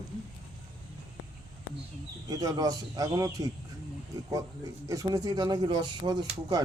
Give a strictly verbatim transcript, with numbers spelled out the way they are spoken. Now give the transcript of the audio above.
এটা রস এখনও ঠিক। এ ক- এ শুনেছি এটা নাকি রস সহজে শুকায়।